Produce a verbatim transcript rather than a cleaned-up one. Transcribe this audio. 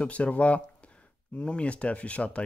Observa, nu mi este afișat.